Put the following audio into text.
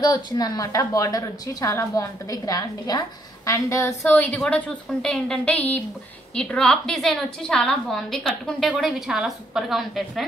వచ్చిందనమాట. బార్డర్ వచ్చి చాలా బాగుంటుంది గ్రాండ్గా. అండ్ సో ఇది కూడా చూసుకుంటే ఏంటంటే ఈ డ్రాప్ డిజైన్ వచ్చి చాలా బాగుంది. కట్టుకుంటే కూడా ఇవి చాలా సూపర్గా ఉంటాయి ఫ్రెండ్స్.